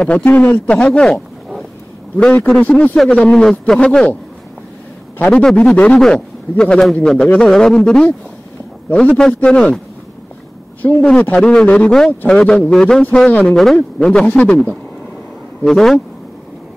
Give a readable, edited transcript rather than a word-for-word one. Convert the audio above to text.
버티는 연습도 하고 브레이크를 스무스하게 잡는 연습도 하고 다리도 미리 내리고, 이게 가장 중요합니다. 그래서 여러분들이 연습하실 때는 충분히 다리를 내리고 좌회전, 우회전, 서행하는 거를 먼저 하셔야 됩니다. 그래서